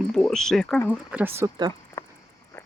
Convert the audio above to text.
Боже, яка красота.